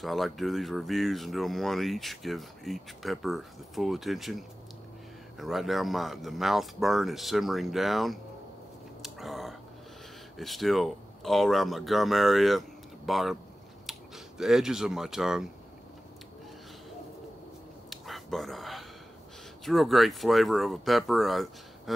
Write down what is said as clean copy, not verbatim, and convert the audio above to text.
So I like to do these reviews and do them one each, give each pepper the full attention. And right now the mouth burn is simmering down. It's still all around my gum area, the bottom, the edges of my tongue. But it's a real great flavor of a pepper. I